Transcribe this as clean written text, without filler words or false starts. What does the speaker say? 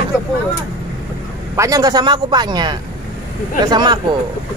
Paknya nggak sama aku, paknya. Nggak sama aku.